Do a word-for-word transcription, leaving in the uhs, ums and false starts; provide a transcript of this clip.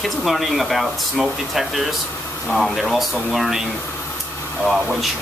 Kids are learning about smoke detectors. Um, they're also learning uh, what you should